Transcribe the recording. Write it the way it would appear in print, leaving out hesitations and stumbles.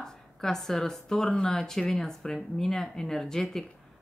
ca să răstorn ce vine spre mine energetic.